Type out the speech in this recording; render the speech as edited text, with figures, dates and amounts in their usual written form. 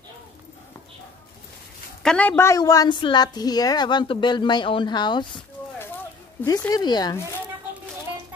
Can I buy one slot here? I want to build my own house. Sure. This area.